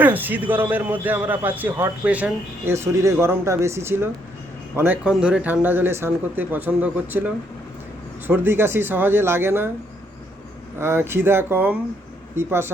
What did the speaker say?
শীত গরমের মধ্যে আমরা পাচ্ছি হট পেশেন্ট, এর শরীরে গরমটা বেশি ছিল, অনেকক্ষণ ধরে ঠান্ডা জলে স্নান করতে পছন্দ করছিল, সর্দি কাশি সহজে লাগে না, খিদা কম, পিপাসা।